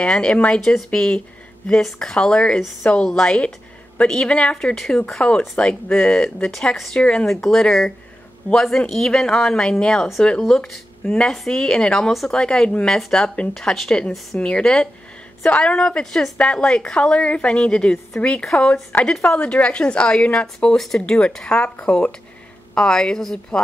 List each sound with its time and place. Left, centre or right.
0.0 s a woman's voice: left
4.7 s a woman's voice: centre
7.2 s a woman's voice: centre
18.1 s a woman's voice: left; by 23.6 s centre